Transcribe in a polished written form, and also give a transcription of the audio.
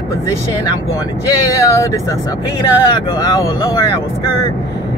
Position, I'm going to jail. This is a subpoena. I go, oh Lord, I was scared.